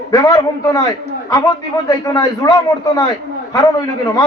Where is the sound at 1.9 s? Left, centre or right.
Centre.